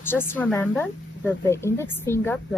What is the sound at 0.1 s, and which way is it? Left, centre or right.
A woman's voice, centre.